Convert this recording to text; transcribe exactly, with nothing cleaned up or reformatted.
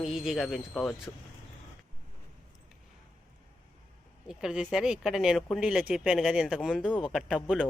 ఈజీగా పెంచుకోవచ్చు. ఇక్కడ చూసారా, ఇక్కడ నేను కుండీలో చెప్పాను కదా ఇంతకుముందు, ఒక టబ్బులో.